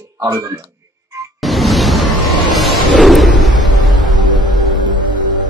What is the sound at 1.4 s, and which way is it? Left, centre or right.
Music, centre.